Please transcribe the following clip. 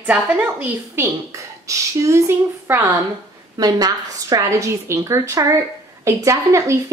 Definitely think choosing from my Math Strategies anchor chart, I definitely